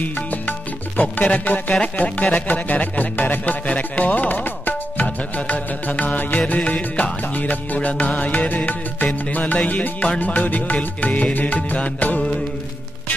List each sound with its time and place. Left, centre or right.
0.0 s music: left